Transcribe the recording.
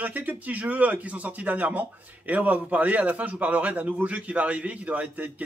Quelques petits jeux qui sont sortis dernièrement et on va vous parler, à la fin je vous parlerai d'un nouveau jeu qui va arriver, qui a été